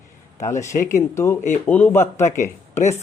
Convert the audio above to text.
তাহলে সে কিন্তু এই অনুবাদটাকে প্রেস।